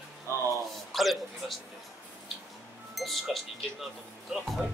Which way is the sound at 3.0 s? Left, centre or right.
Centre.